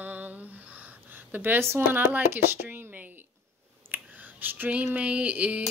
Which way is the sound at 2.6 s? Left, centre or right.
Right.